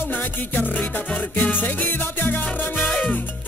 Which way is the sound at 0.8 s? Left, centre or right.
Centre.